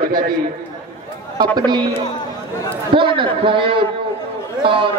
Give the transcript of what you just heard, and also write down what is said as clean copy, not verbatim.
जी अपनी पूर्ण सहयोग और।